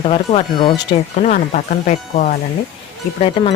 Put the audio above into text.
వరకు వాటిని రోస్ట్ చేసుకుని మనం పక్కన పెట్టుకోవాలండి. ఇప్పుడైతే మనం